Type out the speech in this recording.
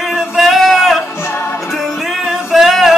Deliver.